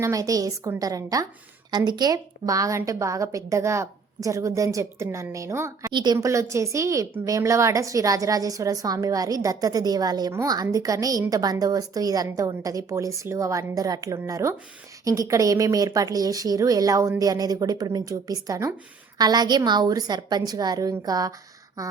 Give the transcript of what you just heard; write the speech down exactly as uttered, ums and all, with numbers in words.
అయితే వేసుకుంటారంట. అందుకే బాగా అంటే బాగా పెద్దగా జరుగుద్దని చెప్తున్నాను నేను. ఈ టెంపుల్ వచ్చేసి వేములవాడ శ్రీ రాజరాజేశ్వర స్వామి వారి దత్తత దేవాలయము. అందుకనే ఇంత బందోబస్తు ఇదంతా ఉంటుంది. పోలీసులు అవందరూ అట్లున్నారు. ఇంక ఇక్కడ ఏమేమి ఏర్పాట్లు చేసిర్రు, ఎలా ఉంది అనేది కూడా ఇప్పుడు మీకు చూపిస్తాను. అలాగే మా ఊరు సర్పంచ్ గారు ఇంకా.